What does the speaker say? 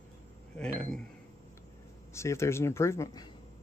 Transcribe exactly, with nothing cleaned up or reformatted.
and see if there's an improvement.